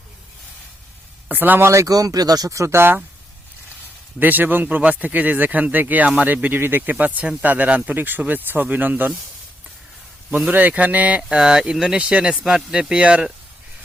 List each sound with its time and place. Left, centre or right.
1.3 s speech: right
1.6 s speech: right
4.2 s speech: right
10.5 s speech: right
11.2 s speech: centre